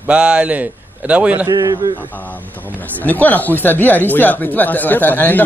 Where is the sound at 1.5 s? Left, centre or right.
Right.